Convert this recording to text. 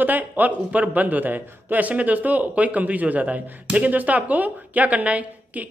होता है और ऊपर बंद होता है, तो ऐसे में दोस्तों कोई कंफ्यूज हो जाता है। लेकिन दोस्तों आपको क्या करना है कि